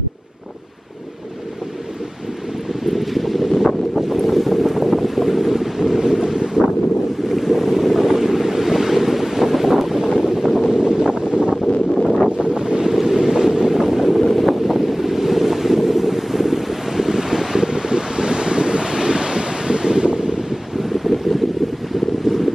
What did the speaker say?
(no speech)